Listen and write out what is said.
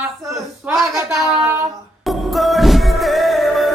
ಸುಸ್ವಾಗತ.